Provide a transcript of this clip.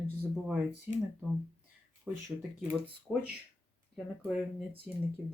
Забуваю ціни, то хочу такий от скотч для наклеювання цінників.